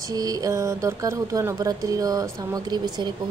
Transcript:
କିଛି ଦରକାର ହେଉଥିବା ନବରାତ୍ରିର ସାମଗ୍ରୀ ବିଷୟରେ।